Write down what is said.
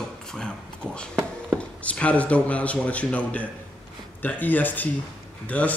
For him, of course. This pad is dope, man. I just want to let you know that that EST does.